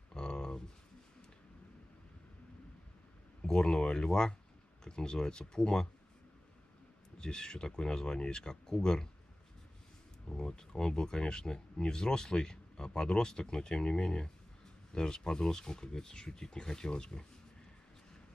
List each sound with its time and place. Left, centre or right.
0.1 s a sound: centre
3.4 s speech: centre
7.2 s speech: centre
10.2 s speech: centre